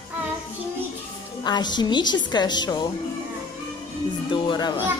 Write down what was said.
Химическое. А, химическое шоу? Да. Здорово.